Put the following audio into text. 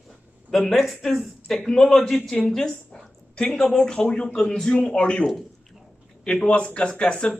The next is technology changes. Think about how you consume audio. It was cassette.